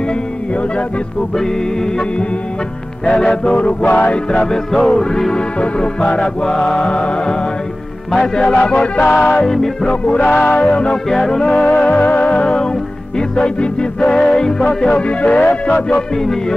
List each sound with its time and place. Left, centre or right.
3.1 s music: centre
3.8 s music: left
4.3 s music: left
6.9 s music: left
8.9 s music: left
9.4 s music: centre
9.8 s music: left
10.3 s music: left
11.1 s music: centre
11.9 s music: left